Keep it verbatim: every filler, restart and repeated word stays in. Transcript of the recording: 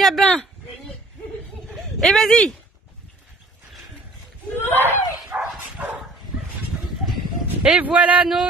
Gabin. Et vas-y. Et voilà nos